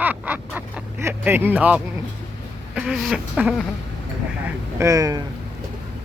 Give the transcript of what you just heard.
เองน้อง เออ